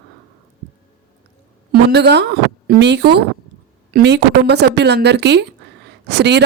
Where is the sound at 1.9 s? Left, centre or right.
Right.